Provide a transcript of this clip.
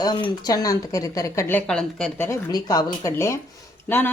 ಚಣ್ಣ ಅಂತ ಕರೀತಾರೆ, ಕಡಲೆಕಾಳು ಅಂತ ಕರೀತಾರೆ, ಬಿಳಿ ಕಾವಲ್ ಕಡಲೆ. ನಾನು.